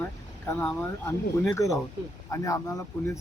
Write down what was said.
कारण आम्ही पुणेकर आहोत आणि आम्हाला पुणेचं.